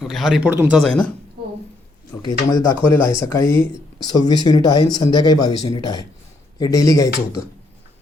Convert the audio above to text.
Okay, हा report तुमचाच आहे ना? हो. ओके, याच्यामध्ये दाखवलेला आहे सकाळी 26 युनिट आहे आणि संध्याकाळी 22 युनिट आहे. हे डेली घ्यायचं होतं.